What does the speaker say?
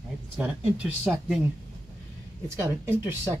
Right? It's got an intersecting